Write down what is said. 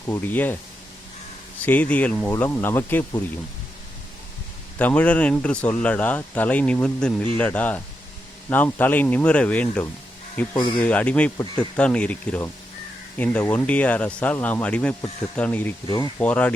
கூடிய செய்திகள் மூலம் நமக்கே புரியும். தமிழன் என்று சொல்லடா, தலை நிமிர்ந்து நில்லடா. நாம் தலை நிமிர வேண்டும். இப்பொழுது அடிமைப்பட்டுத்தான் இருக்கிறோம். இந்த ஒன்றிய அரசால் நாம் அடிமைப்பட்டுத்தான் இருக்கிறோம். போராடி.